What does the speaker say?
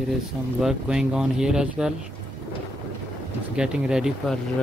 There is some work going on here as well. It's getting ready for